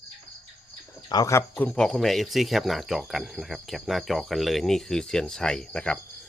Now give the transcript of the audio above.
เอาครับคุณพ่อคุณแม่ FC แคปหน้าจอกันนะครับแคปหน้าจอกันเลยนี่คือเซียนชัยนะครับ